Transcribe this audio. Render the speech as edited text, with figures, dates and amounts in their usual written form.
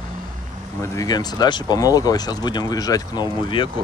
Мы двигаемся дальше по Молоково. Сейчас будем выезжать к Новому веку.